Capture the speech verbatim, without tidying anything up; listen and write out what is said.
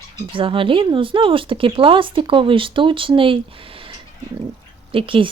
Взагалі, ну, знову ж таки, пластиковий, штучний, якийсь.